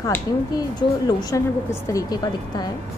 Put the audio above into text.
दिखाती हूँ कि जो लोशन है वो किस तरीके का दिखता है।